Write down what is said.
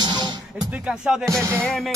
Estoy cansado de BTM.